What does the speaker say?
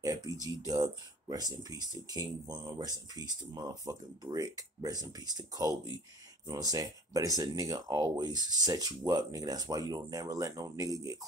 FBG Duck. Rest in peace to King Von. Rest in peace to motherfucking Brick. Rest in peace to Kobe. You know what I'm saying? But it's a nigga always set you up, nigga. That's why you don't never let no nigga get